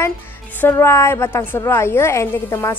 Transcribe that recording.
Serai, batang serai ya. And then kita masuk.